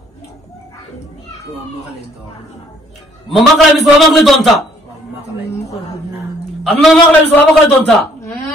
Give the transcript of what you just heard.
Waa maqli doonaa. Ma maqlay mise waa maqli doontaa? Waa maqlay doonaa. Adna ma maqlay mise waa maqli doontaa?